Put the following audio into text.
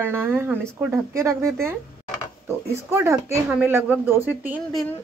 करना है, हम इसको ढक के रख देते हैं। तो इसको ढक के हमें लगभग 2 से 3 दिन।